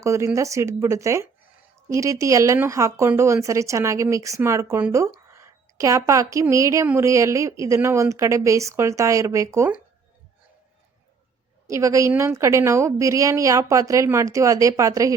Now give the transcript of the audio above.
ಹಾಕೋದ್ರಿಂದ ಸಿಡಿದ್ಬಿಡುತ್ತೆ. ಈ ರೀತಿ ಎಲ್ಲನೂ ಹಾಕ್ಕೊಂಡು ಒಂದ್ಸರಿ ಚೆನ್ನಾಗಿ ಮಿಕ್ಸ್ ಮಾಡಿಕೊಂಡು ಕ್ಯಾಪ್ ಹಾಕಿ ಮೀಡಿಯಮ್ ಉರಿಯಲ್ಲಿ ಇದನ್ನು ಒಂದು ಕಡೆ ಬೇಯಿಸ್ಕೊಳ್ತಾ ಇರಬೇಕು. ಇವಾಗ ಇನ್ನೊಂದು ಕಡೆ ನಾವು ಬಿರಿಯಾನಿ ಯಾವ ಪಾತ್ರೆಯಲ್ಲಿ ಮಾಡ್ತೀವೋ ಅದೇ ಪಾತ್ರೆ.